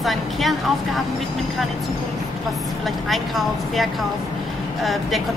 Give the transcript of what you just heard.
Seinen Kernaufgaben widmen kann in Zukunft, was vielleicht Einkauf, Verkauf, der